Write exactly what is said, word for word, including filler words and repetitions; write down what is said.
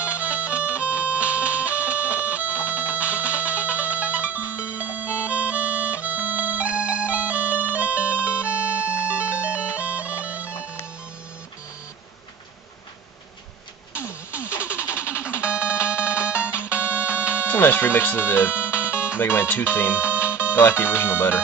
It's a nice remix of the Mega Man two theme. I like the original better.